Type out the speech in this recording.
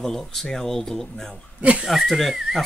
A look, see how old they look now. After